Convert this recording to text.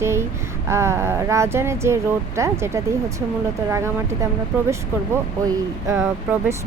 যেই রাউজানের যে রোডটা, যেটা দিয়ে হচ্ছে মূলত রাঙামাটিতে আমরা প্রবেশ করব, ওই প্রবেশ।